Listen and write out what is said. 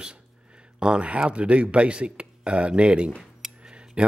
On how to do basic netting. Now,